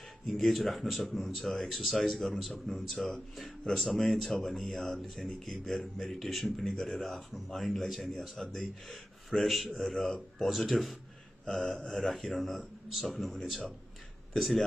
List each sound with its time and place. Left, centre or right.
0.5 s speech: centre